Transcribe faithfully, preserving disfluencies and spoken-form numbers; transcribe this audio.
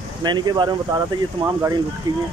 मैं इनके बारे में बता रहा था, ये तमाम गाड़ियाँ लुट गई हैं।